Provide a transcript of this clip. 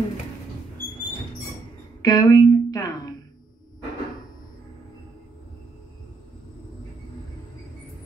Going down.